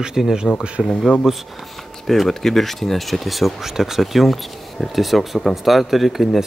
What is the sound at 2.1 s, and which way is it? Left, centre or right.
Speech, centre.